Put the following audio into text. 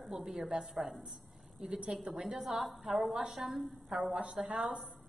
Will be your best friend. You could take the windows off, power wash them, power wash the house.